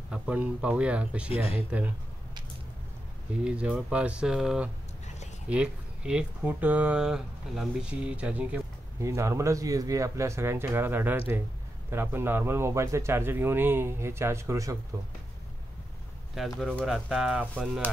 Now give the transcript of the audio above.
आपण पाहूया कशी आहे. तर ही जवळपास एक फूट लांबीची चार्जिंग केबल. ही नॉर्मलच USB आपल्या सगळ्यांच्या घरात आढळते. तर आपण नॉर्मल मोबाईलचा चार्जर घेऊनही हे चार्ज करू शकतो. त्याचबरोबर आता आपण.